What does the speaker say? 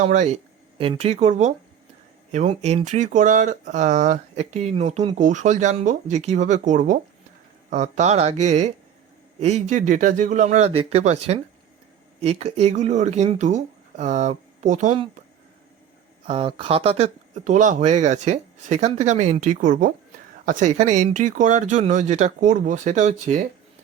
আমরা এন্ট্রি করব এবং এন্ট্রি করার একটি নতুন কৌশল জানব যে কিভাবে করব। তার আগে এই যে ডেটা যেগুলো আপনারা দেখতে পাচ্ছেন, এগুলোর কিন্তু প্রথম খাতাতে তোলা হয়ে গেছে, সেখান থেকে আমি এন্ট্রি করব। আচ্ছা, এখানে এন্ট্রি করার জন্য যেটা করব সেটা হচ্ছে,